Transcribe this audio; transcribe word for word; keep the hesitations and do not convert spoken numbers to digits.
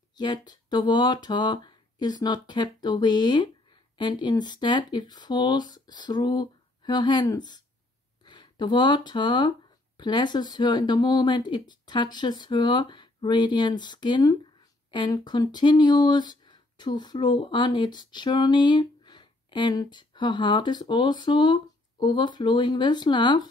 Yet the water is not kept away, and instead it falls through her hands. The water blesses her in the moment it touches her radiant skin and continues to flow on its journey, and her heart is also overflowing with love.